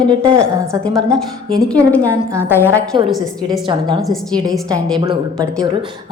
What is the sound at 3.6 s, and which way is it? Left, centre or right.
Speech, centre.